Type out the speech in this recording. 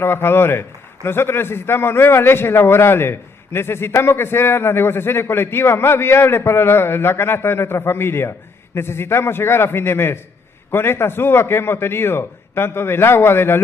Trabajadores. Nosotros necesitamos nuevas leyes laborales. Necesitamos que sean las negociaciones colectivas más viables para la canasta de nuestra familia. Necesitamos llegar a fin de mes. Con esta suba que hemos tenido, tanto del agua, de la luz.